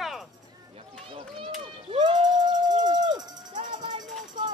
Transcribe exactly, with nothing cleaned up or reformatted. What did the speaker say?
Jaki problem, kurwa.